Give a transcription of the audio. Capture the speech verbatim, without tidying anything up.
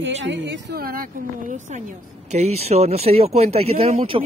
Eh, eso hará como dos años. Que hizo, no se dio cuenta, hay que tener mucho